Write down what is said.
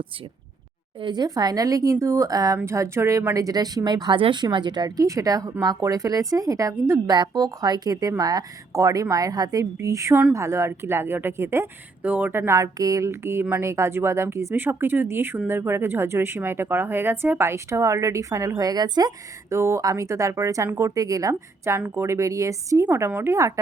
হচ্ছে। এই যে ফাইনালি কিন্তু ঝরঝরে মানে যেটা সিমাই ভাজার সীমা যেটা আর কি, সেটা মা করে ফেলেছে। এটা কিন্তু ব্যাপক হয় খেতে, মা করে, মায়ের হাতে ভীষণ ভালো আর কি লাগে ওটা খেতে। তো ওটা নারকেল কি মানে কাজু বাদাম কিশমিশ সব কিছু দিয়ে সুন্দর করে একটা ঝরঝরে সিমাইটা করা হয়ে গেছে। পায়েসটাও অলরেডি ফাইনাল হয়ে গেছে। তো আমি তো তারপরে চান করতে গেলাম, চান করে বেরিয়ে এসেছি মোটামুটি 8টা।